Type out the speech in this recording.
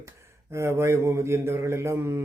வயோபூமதி என்றவர்கள் எல்லாம்.